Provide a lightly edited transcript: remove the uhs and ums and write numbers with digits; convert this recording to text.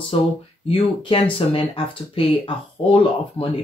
So you Cancer men have to pay a whole lot of money.